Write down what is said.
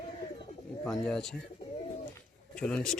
এই পাঞ্জা আছে। চলুন।